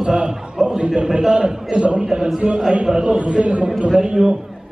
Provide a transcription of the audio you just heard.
Vamos a interpretar esta bonita canción ahí para todos ustedes con mucho cariño.